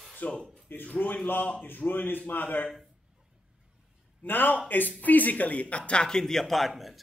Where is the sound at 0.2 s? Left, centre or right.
Left.